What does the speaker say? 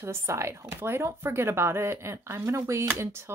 To the side. Hopefully I don't forget about it, and I'm gonna wait until